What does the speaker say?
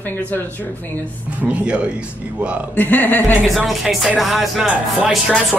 Fingers to the trigger fingers. Yo, you wild. Niggas on can't say the highest not. Flight straps.